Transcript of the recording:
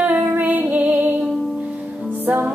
Ringing.